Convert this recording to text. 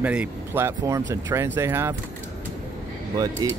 Many platforms and trains they have, but it